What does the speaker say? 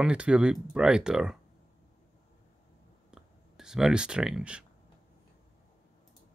It will be brighter. It's very strange.